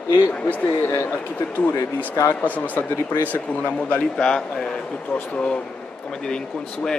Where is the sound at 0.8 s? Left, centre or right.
Left.